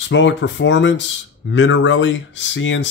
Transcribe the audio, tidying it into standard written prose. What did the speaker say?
Smolik Performance, Minarelli CNC.